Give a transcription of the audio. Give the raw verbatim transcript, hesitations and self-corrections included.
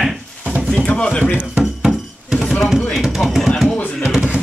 Think about the rhythm. That's what I'm doing. Pablo, I'm always in the rhythm.